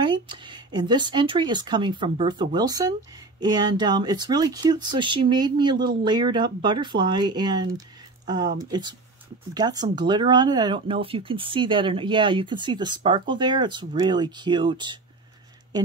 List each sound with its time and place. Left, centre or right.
0.0 s speech: centre